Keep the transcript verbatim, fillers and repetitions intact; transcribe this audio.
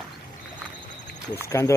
Buscando.